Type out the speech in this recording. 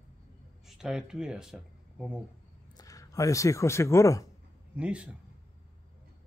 Šta je tu je ja sad? Mogu. A jesi ih osigurao? Nisam.